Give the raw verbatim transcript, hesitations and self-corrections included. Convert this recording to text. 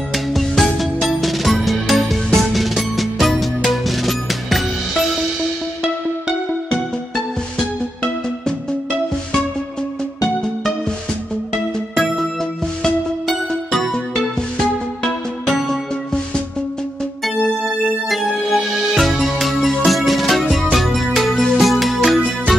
(no speech)